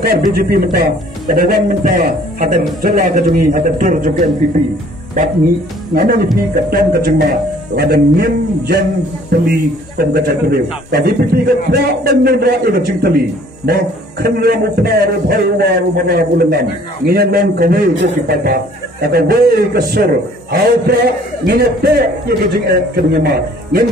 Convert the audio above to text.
Sorkar BJP mynta kaba wan mynta ha ka jylla ka jong ngi ha ka dur jong ka NPP. Bad ngi, ngan ong ïa phi ka don ka jingma lada ngim ïeng tylli kum ka jaitbynriew. Ka VPP ka kwah ban wanrah ïa ka jingtylli. Mo, Khynriam u Pnar, u Bhoi u War, u Maram u Lyngngam. Ngin ïa long kawei ko ki paidbah. Ha kawei ka sur, ha u Prah ngin ïa teh ïa ka jingeh kaba ngi mad. Ngin